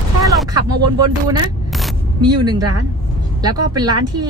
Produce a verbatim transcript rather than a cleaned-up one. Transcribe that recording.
แค่ลองขับมาวนๆดูนะ มีอยู่หนึ่งร้าน แล้วก็เป็นร้านที่